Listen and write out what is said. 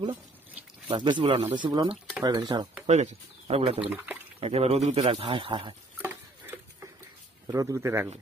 বাস, বেশি বলো না, বেশি বলো না, হয়ে গেছে, ছাড়ো, হয়ে গেছে, আর বলাতে হবে না। একেবারে রোদরুতে রাখবে, হায় হায় হায়, রোদরুতে রাখবে।